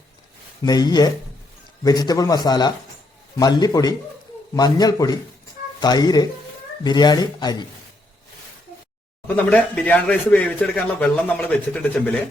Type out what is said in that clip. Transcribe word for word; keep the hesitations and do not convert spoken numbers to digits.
നെയ്യ്, വെജിറ്റബിൾ മസാല, മല്ലിപ്പൊടി, മഞ്ഞൾപ്പൊടി, തൈര്, ബിരിയാണി അരി. അപ്പൊ നമ്മുടെ ബിരിയാണി റൈസ് വേവിച്ചെടുക്കാനുള്ള വെള്ളം നമ്മൾ വെച്ചിട്ടുണ്ട് ചെമ്പില്.